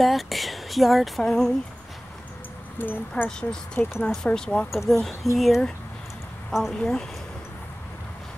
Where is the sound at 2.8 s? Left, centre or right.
Left.